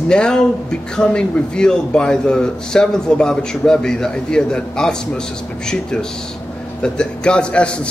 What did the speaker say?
Now becoming revealed by the seventh Lubavitcher Rebbe, the idea that Atzmus is B'Pshitus, that God's essence